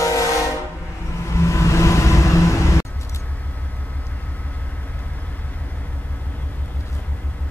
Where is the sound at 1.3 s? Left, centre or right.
Left.